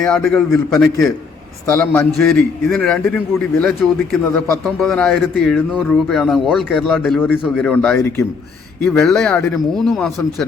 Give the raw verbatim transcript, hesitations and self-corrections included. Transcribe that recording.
ആടുകൾ വിൽപ്പനയ്ക്ക്. സ്ഥലം മഞ്ചേരി. ഇതിന് രണ്ടിനും കൂടി വില ചോദിക്കുന്നത് പത്തൊമ്പതിനായിരത്തി എഴുന്നൂറ് രൂപയാണ്. ഓൾ കേരള ഡെലിവറി സൗകര്യം ഉണ്ടായിരിക്കും. ഈ വെള്ളയാടിന് മൂന്ന് മാസം.